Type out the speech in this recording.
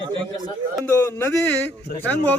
ಒಂದು ನದಿ ಹೆಂಗ್.